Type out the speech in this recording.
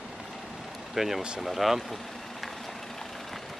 Penjemo se na rampu.